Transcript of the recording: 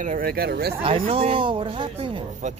I got arrested. I know what happened. Fucking.